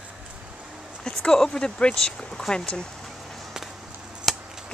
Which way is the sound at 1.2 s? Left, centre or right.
Centre.